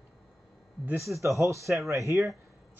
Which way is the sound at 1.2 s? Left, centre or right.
Right.